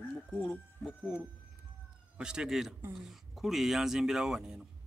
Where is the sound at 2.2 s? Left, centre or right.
Centre.